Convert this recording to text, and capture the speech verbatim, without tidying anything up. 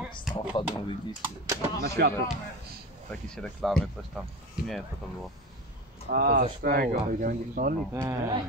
Samochody mówili Na światło. Jakieś reklamy, coś tam. Nie wiem, co to było. A, z tego. Tak.